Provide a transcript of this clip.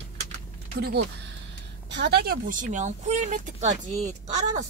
그리고 바닥에 보시면 코일 매트까지 깔아놨어요.